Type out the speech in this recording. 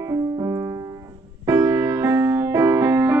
(no speech)